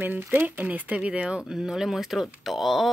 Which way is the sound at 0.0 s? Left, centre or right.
Right.